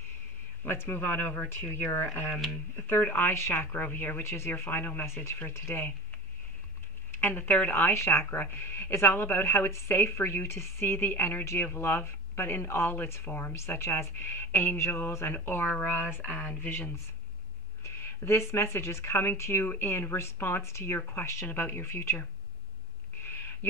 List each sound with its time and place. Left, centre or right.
0.7 s speech: left
2.2 s speech: centre
2.7 s speech: left
7.1 s speech: left
17.8 s speech: left
23.2 s owl: left